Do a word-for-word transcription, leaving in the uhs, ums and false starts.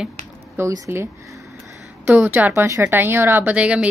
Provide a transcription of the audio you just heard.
तो इसलिए तो चार पांच शर्ट आई हैं। और आप बताइएगा।